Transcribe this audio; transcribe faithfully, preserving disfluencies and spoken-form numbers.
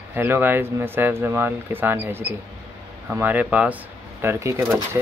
Hello guys, मैं सैफ जमाल, किसान hatchery. हमारे पास टर्की के बच्चे।